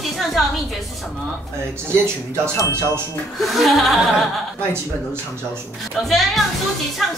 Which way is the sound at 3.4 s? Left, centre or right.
Centre.